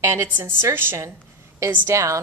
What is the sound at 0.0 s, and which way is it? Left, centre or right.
A woman's voice, right.